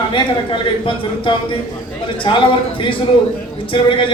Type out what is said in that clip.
అనేక రకాలుగా ఇబ్బంది జరుగుతూ ఉంది. మరి చాలా వరకు ఫీజులు విచ్చలవిడిగా.